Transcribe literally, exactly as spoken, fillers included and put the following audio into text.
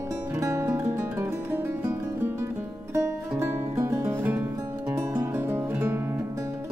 (no speech)